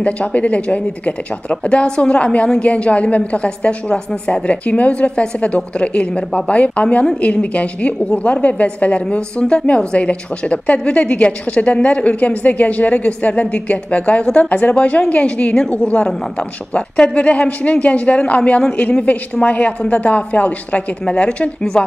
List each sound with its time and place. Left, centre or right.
0.0 s speech: left